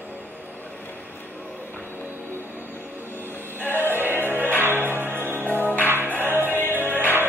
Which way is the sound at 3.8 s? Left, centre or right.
Right.